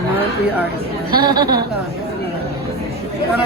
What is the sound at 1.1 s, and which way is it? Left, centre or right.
Speech, centre.